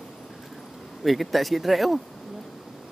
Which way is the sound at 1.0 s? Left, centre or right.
Centre.